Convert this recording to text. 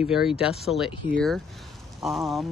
Very desolate here.